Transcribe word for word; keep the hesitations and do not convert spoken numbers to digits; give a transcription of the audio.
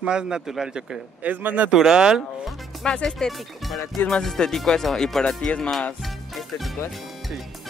Más natural, yo creo. ¿Es más natural? Más estético. Para ti es más estético eso y para ti es más estético eso. Sí.